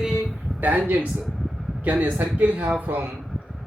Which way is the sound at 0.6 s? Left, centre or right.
Right.